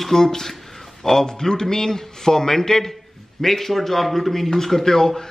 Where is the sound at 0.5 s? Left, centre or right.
Centre.